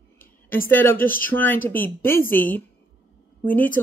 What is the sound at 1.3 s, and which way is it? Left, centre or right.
Speech, centre.